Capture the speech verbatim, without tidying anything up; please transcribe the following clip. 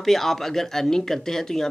पे आप अगर अर्निंग करते हैं तो यहाँ।